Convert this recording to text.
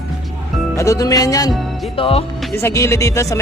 Madudumihan yan. Dito oh. Yung sa gilid dito sa